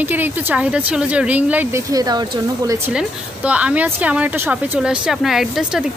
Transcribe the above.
অনেকের একটু চাহিদা ছিল যে রিং লাইট দেখিয়ে দেওয়ার জন্য বলেছিলেন, তো আমি আজকে আমার একটা শপে চলে আসছি। আপনার অ্যাড্রেসটা।